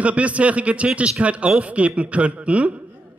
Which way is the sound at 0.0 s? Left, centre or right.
Right.